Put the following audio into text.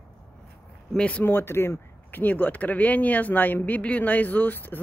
Мы смотрим книгу Откровения, знаем Библию наизусть.